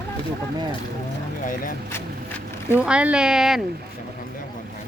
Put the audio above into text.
ไปอยู่กับแม่อยู่ ที่ไอร์แลนด์ อยู่ไอร์แลนด์ จะมาทำเรื่องผ่อนผัน